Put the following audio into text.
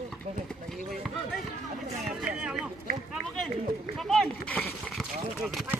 Bakit? Naiiwa yung... Ano ba nangyari?